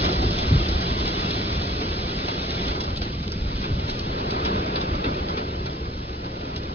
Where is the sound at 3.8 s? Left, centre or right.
Right.